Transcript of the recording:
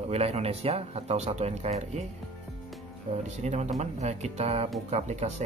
Wilayah Indonesia atau satu NKRI. Di sini teman-teman, kita buka aplikasi.